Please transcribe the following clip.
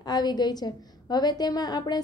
આવી ગઈ છે. હવે તેમાં આપણે